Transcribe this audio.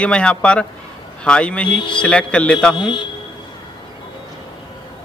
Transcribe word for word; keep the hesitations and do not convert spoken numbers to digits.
मैं यहाँ पर हाई में ही सिलेक्ट कर लेता हूँ।